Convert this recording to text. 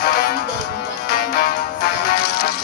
Resmi dari pembuat.